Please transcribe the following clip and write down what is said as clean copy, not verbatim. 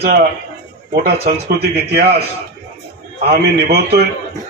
मोठा सांस्कृतिक इतिहास हा आम्ही निभावतोय.